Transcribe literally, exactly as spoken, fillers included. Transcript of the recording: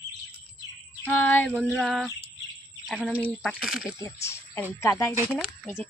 High বন্ধুরা, এখন আমি পাটকপি পেতে যাচ্ছি। আর এই কাদায় দেখি না, এই যে।